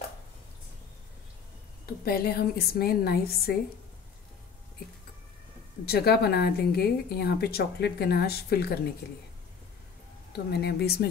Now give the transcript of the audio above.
तो पहले हम इसमें नाइफ से एक जगह बना देंगे यहाँ पे chocolate ganache fill करने के लिए। तो मैंने अभी इसमें